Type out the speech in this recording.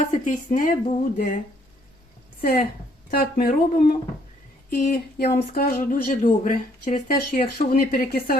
Кваситись не буде. Це так ми робимо. І я вам скажу, дуже добре. Через те, що якщо вони перекисають,